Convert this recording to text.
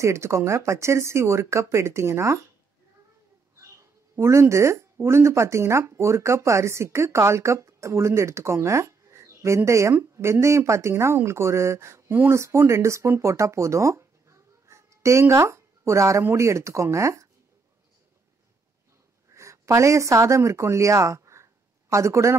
எடுத்துக்கோங்க. பச்சரிசி 1 கப் எடுத்தீங்கன்னா உளுந்து பார்த்தீங்கன்னா 1 கப் அரிசிக்கு 1/4 கப் உளுந்து எடுத்துக்கோங்க. வெந்தயம் பார்த்தீங்கன்னா உங்களுக்கு ஒரு 3 ஸ்பூன் 2 ஸ்பூன் போட்டால் போதும். தேங்காய் ஒரு அரை மூடி எடுத்துக்கோங்க. பழைய சாதம் இருக்கும் இல்லையா, அது கூட.